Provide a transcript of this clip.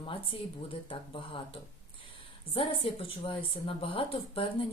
Інформації буде так багато. Зараз я почуваюся набагато впевненіше.